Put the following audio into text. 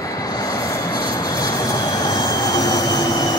(no speech)